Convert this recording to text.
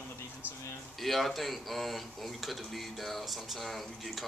On the defensive end. Yeah, I think when we cut the lead down, sometimes we get caught.